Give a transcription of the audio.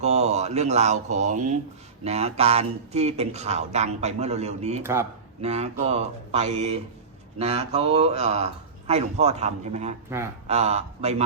ก็เรื่องราวของนะการที่เป็นข่าวดังไปเมื่อเร็วๆนี้ ครับ นะก็ไป นะเขา ให้หลวงพ่อทำใช่ไหมฮะ ฮะ ใบไม้